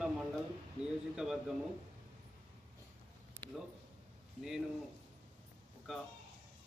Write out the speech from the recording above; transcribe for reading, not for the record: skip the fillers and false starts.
మండల్ నియోజకవర్గములో నేను ఒక.